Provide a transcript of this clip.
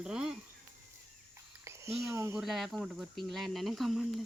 நீங்கள் உங்கள் ஊரில் வேப்பங்கொட்டை பொறுப்பீங்களா என்னென்னு கமெண்டில்.